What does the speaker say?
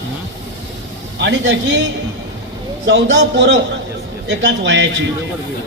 आणि त्याची 14 पोरं एकाच वयाची.